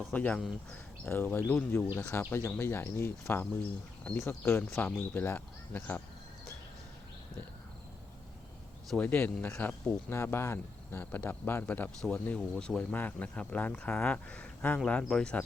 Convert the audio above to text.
ก็ยัง วัยรุ่นอยู่นะครับ ก็ยังไม่ใหญ่นี่ฝ่ามือ อันนี้ก็เกินฝ่ามือไปแล้วนะครับ สวยเด่นนะครับ ปลูกหน้าบ้านนะประดับบ้านประดับสวนนี่โหสวยมากนะครับ ร้านค้าห้างร้านบริษัท